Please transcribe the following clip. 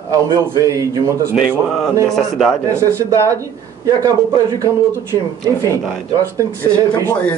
Ao meu ver e de muitas pessoas, nenhuma necessidade, e acabou prejudicando o outro time. Enfim, eu acho que tem que ser revisto.